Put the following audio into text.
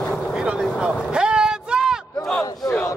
He don't even know. Hands up! Don't shoot!